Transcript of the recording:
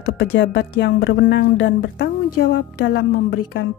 Pejabat yang berwenang dan bertanggung jawab dalam memberikan